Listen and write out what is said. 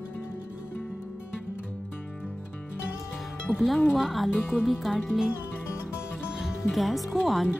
उबला हुआ आलू को भी काट लें। गैस को ऑन।